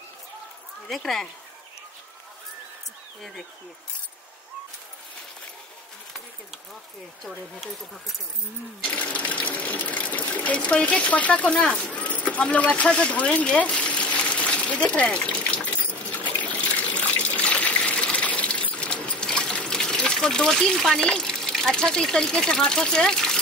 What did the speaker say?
ये देख रहे हैं, ये देखिए तो इसको एक एक पत्ता को ना हम लोग अच्छा से धोएंगे। ये देख रहे हैं, इसको 2-3 पानी अच्छा से इस तरीके से हाथों से।